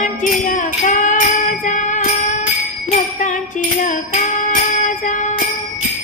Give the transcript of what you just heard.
या काजा, भक्तांची या काजा.